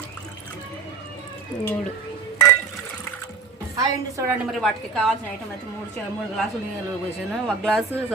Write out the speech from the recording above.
3. Hi అండి, చూడండి మరి వాటికి కావాల్సిన ఐటమ్ అయితే 3 గ్లాసులు నీళ్ళు పోసాను. ఒక గ్లాసు.